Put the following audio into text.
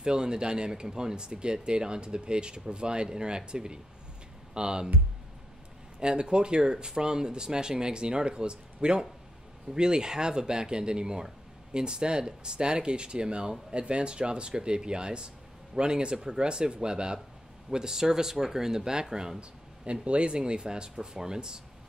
Fill in the dynamic components to get data onto the page to provide interactivity. And the quote here from the Smashing Magazine article is, "We don't really have a backend anymore. Instead, static HTML, advanced JavaScript APIs, running as a progressive web app with a service worker in the background and blazingly fast performance.